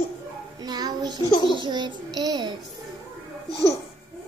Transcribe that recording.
Now we can see who it is.